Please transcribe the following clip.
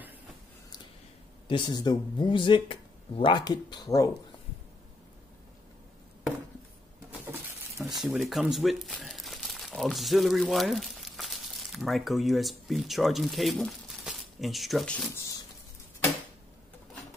This is the Wuzhiq Rocket Pro. Let's see what it comes with. Auxiliary wire, micro USB charging cable, instructions.